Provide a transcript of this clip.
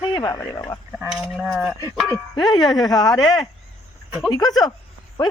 এই বাবা রে বাবা। কাংড়া। এই, এই, এই, আরে কি করছো? ওই।